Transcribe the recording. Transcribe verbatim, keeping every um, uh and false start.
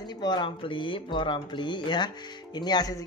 Ini power ampli, power ampli ya. Ini hasil.